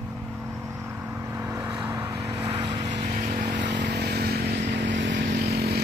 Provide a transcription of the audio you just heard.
(no speech)